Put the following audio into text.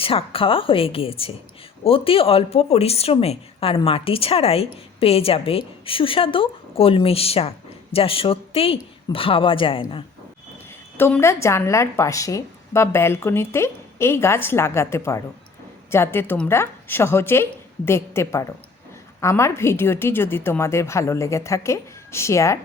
শাক খাওয়া হয়ে গিয়েছে। অতি অল্প পরিশ্রমে আর মাটি ছাড়াই পেয়ে যাবে সুস্বাদু কলমির শাক, যা সত্যিই ভাবা যায় না। তোমরা জানলার পাশে বা ব্যালকনিতে এই গাছ লাগাতে পারো, যাতে তোমরা সহজেই দেখতে পারো। আমার ভিডিওটি যদি তোমাদের ভালো লেগে থাকে, শেয়ার।